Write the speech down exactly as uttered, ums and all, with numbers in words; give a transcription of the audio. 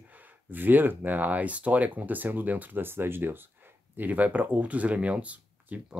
ver, né, a história acontecendo dentro da Cidade de Deus. Ele vai para outros elementos que